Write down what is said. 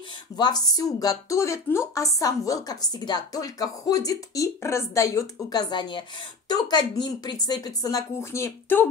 Вовсю готовят, ну а Самвел, как всегда, только ходит и раздает указания. То к одним прицепится на кухне, то к